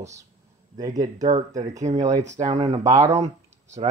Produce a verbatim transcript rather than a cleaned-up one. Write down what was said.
They get dirt that accumulates down in the bottom. So